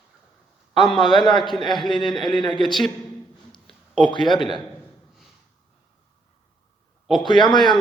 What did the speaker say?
Ama ve lakin ehlinin eline geçip okuyabilen, okuyamayan.